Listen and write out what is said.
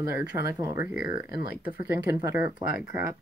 When they're trying to come over here and like the freaking Confederate flag crap.